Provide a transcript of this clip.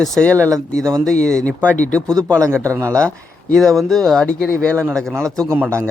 செயல் இதை வந்து நிப்பாட்டிட்டு புது பாலம் கட்டுறதுனால இதை வந்து அடிக்கடி வேலை நடக்கிறனால தூக்க மாட்டாங்க.